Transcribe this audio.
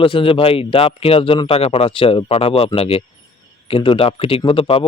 বলেছেন যে ভাই ডাব কেনার জন্য টাকা পাঠাবো আপনাকে, কিন্তু ডাব কি ঠিক মতো পাবো?